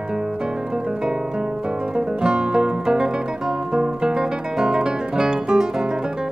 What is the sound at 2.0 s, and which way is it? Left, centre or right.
Music, right.